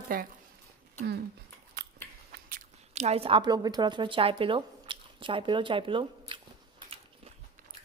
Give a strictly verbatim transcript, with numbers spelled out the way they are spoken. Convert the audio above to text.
हैं। गाइस आप लोग भी थोड़ा थोड़ा चाय पी लो, चाय पी लो, चाय पी लो।